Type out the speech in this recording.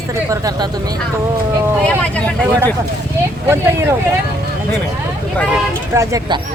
Refer करता तुम्ही तो मुंबई वडापाव कोणताही राहू द्या, प्राजक्ता.